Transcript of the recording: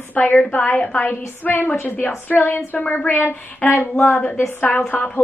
Inspired by Bydee Swim, which is the Australian swimwear brand, and I love this style top.